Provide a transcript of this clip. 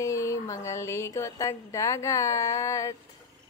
Mga ligo tagdagat.